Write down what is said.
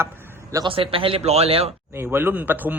แล้วก็เซ็ตไปให้เรียบร้อยแล้วนี่วัยรุ่นปทุม